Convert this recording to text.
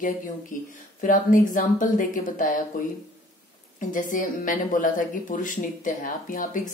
क्यों की। फिर आपने एग्जाम्पल दे के बताया कोई, जैसे मैंने बोला था कि पुरुष नित्य है, आप यहाँ पे।